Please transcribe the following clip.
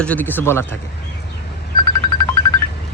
যদি কিছু বলার থাকে।